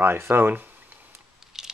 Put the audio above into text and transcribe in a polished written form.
iPhone.